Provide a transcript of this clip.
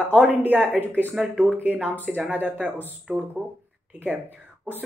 All India educational tour के नाम से जाना जाता है उस टूर को, ठीक है।